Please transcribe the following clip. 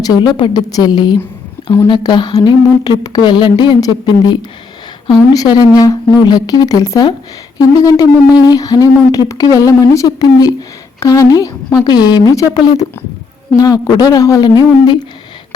చెవిలో పడ్డది చెల్లి. అవునక్క, హనీమూన్ ట్రిప్కి వెళ్ళండి అని చెప్పింది. అవును శరణ్య, నువ్వు లక్కీవి తెలుసా, ఎందుకంటే మిమ్మల్ని హనీమూన్ ట్రిప్కి వెళ్ళమని చెప్పింది. కానీ మాకు ఏమీ చెప్పలేదు. నాకు కూడా రావాలని ఉంది.